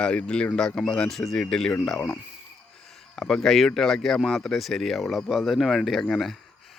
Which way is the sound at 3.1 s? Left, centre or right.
Centre.